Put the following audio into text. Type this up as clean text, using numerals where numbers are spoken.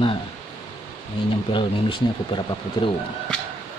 Nah, ini nyempil minusnya beberapa butir.